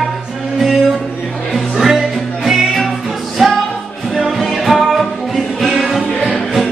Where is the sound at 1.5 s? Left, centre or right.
Centre.